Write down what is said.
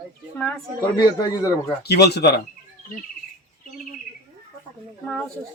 মা ছিল। কি বলছে তারা? মা অসুস্থ।